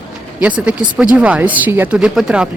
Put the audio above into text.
Я все-таки сподіваюся, що я туди потраплю.